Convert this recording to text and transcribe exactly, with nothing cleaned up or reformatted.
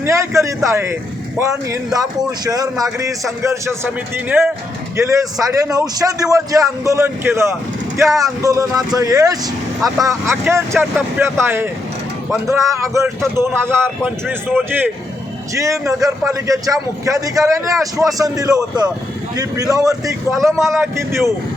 अन्याय करीत आहे. पण इंदापूर शहर नागरी संघर्ष समितीने गेले साडेनऊशे दिवस जे आंदोलन केलं, त्या आंदोलनाचं यश आता अखेरच्या टप्प्यात आहे. पंधरा ऑगस्ट दोन हजार पंचवीस रोजी जी नगरपालिकेच्या मुख्याधिकाऱ्याने आश्वासन दिलं होतं की बिलावरती कॉलम आला की देऊ.